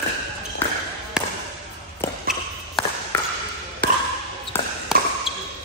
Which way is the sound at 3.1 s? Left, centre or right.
Centre.